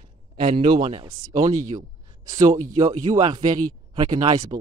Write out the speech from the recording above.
and no one else, only you. So you are very recognizable.